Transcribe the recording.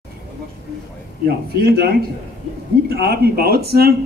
Ja, vielen Dank. Guten Abend, Bautzen.